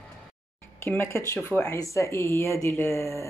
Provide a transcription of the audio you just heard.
كما كتشوفوا أعزائي، هي هذه.